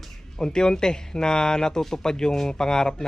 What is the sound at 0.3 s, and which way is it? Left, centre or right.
Speech, centre.